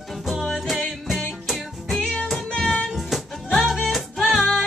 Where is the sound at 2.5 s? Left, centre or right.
Centre.